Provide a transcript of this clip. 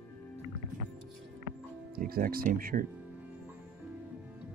The exact same shirt.